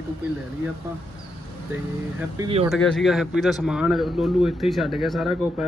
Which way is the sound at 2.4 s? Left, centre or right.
Centre.